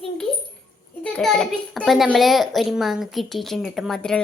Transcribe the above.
അപ്പം നമ്മൾ ഒരു മാങ്ങ കിട്ടിയിട്ടുണ്ട് കേട്ടോ, മധുരമുള്ള.